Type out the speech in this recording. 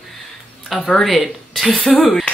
averted to food.